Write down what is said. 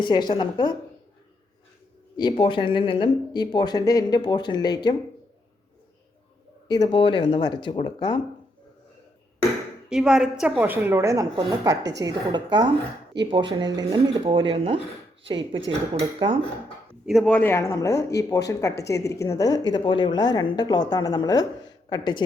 ശേഷം നമുക്ക് ഈ പോർഷനിൽ നിന്നും ഈ പോർഷന്റെ എൻഡ് പോർഷനിലേക്കും ഇതുപോലെ ഒന്ന് വരച്ച് കൊടുക്കാം. ഈ വരച്ച പോർഷനിലൂടെ നമുക്കൊന്ന് കട്ട് ചെയ്ത് കൊടുക്കാം. ഈ പോർഷനിൽ നിന്നും ഇതുപോലെ ഒന്ന് ഷേപ്പ് ചെയ്ത് കൊടുക്കാം. ഇതുപോലെയാണ് നമ്മൾ ഈ പോർഷൻ കട്ട് ചെയ്തിരിക്കുന്നത്. ഇതുപോലെയുള്ള രണ്ട് ക്ലോത്താണ് നമ്മൾ കട്ട്.